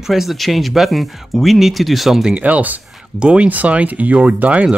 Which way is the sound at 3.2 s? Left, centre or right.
Right.